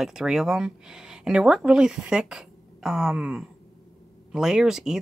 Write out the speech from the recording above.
Like three of them. And they weren't really thick layers either.